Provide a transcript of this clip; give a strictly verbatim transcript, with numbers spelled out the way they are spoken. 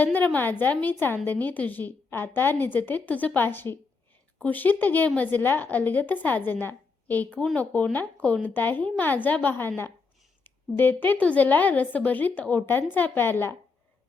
चंद्र माझा मी चांदणी तुझी, आता निजते तुजपाशी. कुशीत घे मजला अलगद साजना, ऐकू नको ना कोणताही माझा बहाणा. देते तुजला रसभरीत ओठांचा प्याला.